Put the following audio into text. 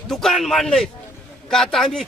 दुकान मांडलंय का आता आम्ही?